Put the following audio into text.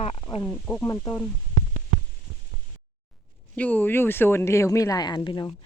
อันกกมันต้น อยู่โซนเดียวมีหลายอันพี่น้อง